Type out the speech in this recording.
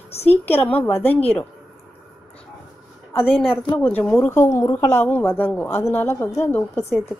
சீக்கிரமாக வதங்கிரும். அதே நேரத்தில் கொஞ்சம் முருகலாகவும் வதங்கும். அதனால வந்து அந்த உப்பு சேர்த்து.